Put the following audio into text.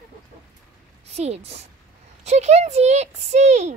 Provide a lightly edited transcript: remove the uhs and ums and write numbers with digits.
Seeds. Chickens eat seeds.